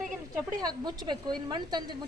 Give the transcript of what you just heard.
ಇಲ್ಲಿ ಚಪ್ಪಡಿ ಹಾಕಿ ಮುಚ್ಚಬೇಕು, ಇಲ್ಲಿ ಮಣ್ಣು ತಂದು.